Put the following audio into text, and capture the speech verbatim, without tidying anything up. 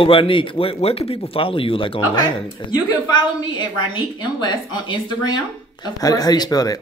Ronique, where, where can people follow you, like online? Okay. You can follow me at Ronique M West on Instagram. Of course. How, how do you spell that?